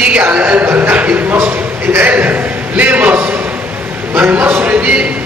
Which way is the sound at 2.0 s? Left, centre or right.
Right.